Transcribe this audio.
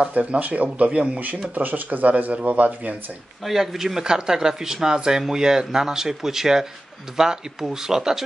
Kartę w naszej obudowie musimy troszeczkę zarezerwować więcej. No i jak widzimy, karta graficzna zajmuje na naszej płycie 2,5 slota,